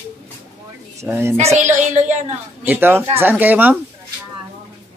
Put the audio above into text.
So, ayan. Sir, Iloilo yan, oh. Ito, saan kayo, ma'am?